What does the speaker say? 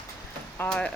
А.